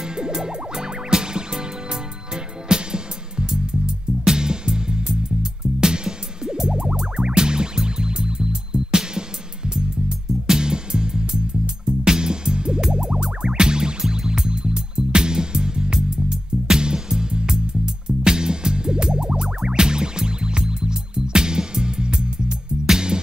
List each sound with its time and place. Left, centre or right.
0.0 s music: centre